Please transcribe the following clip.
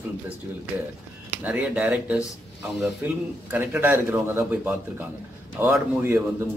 Film ஃபெஸ்டிவலுக்கு நிறைய directors, அவங்க film கனெக்டடாக இருக்கிறவங்க தான் போய் பார்த்துருக்காங்க. அவார்டு மூவியை வந்து.